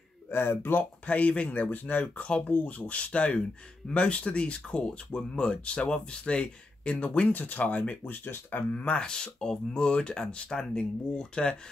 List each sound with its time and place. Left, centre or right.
0.3 s speech: left
1.0 s speech: left
8.7 s speech: left